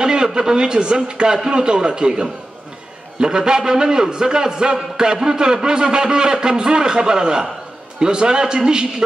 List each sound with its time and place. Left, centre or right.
0.0 s a man's voice: right